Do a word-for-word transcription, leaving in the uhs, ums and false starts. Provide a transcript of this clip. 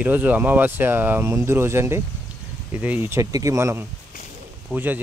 ఈరోజు అమావాస్య ముందు రోజు అండి. ఇది ఈ చెట్టుకి మనం పూజ.